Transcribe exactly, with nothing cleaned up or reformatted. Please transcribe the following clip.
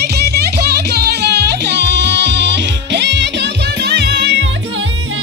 (no speech)